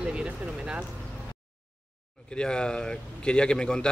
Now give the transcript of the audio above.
Le viene fenomenal. Quería que me contara.